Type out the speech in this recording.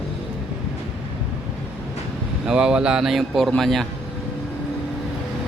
Nawawala na yung forma niya.